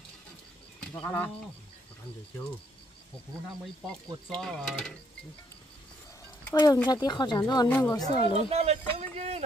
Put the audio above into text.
Ôi, ra tí khó chẳng nó năng có sợ rồi.